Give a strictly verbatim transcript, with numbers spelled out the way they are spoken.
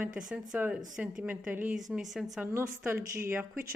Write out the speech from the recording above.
Senza sentimentalismi, senza nostalgia. Qui c'è.